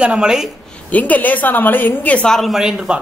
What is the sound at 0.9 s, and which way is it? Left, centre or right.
A woman's voice, centre.